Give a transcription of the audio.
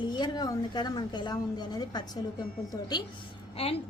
క్లియర్గా ఉంది కదా మనకి ఎలా ఉంది అనేది పచ్చలు కెంపులతోటి. అండ్.